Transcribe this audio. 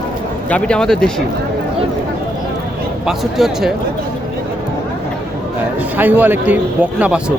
গাভীটি আমাদের দেশি। বাছুরটি হচ্ছে শাহিওয়াল একটি বকনা বাছুর।